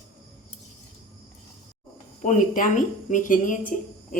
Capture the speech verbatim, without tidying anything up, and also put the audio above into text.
পনিরটা আমি মেখে নিয়েছি।